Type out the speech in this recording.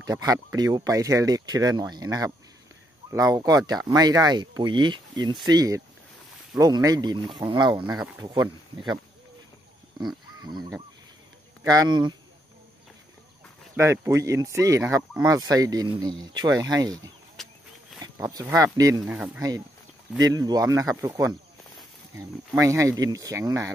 จะพัดปลิวไปทีละเล็กทีละหน่อยนะครับ เราก็จะไม่ได้ปุ๋ยอินทรีย์ ลงในดินของเรานะครับ ทุกคนนะครับ การ ได้ปุ๋ยอินทรีย์นะครับ มาใส่ดินนี่ช่วยให้ ปรับสภาพดินนะครับ ให้ ดินหลวมนะครับ ทุกคน ไม่ให้ดินแข็งหนา